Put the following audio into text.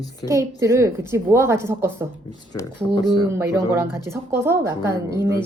Scape를, 그치, 뭐와 같이 섞었어? Mixture. 구름 막 이런 거랑 같이 섞어서 약간 구름, 이미지.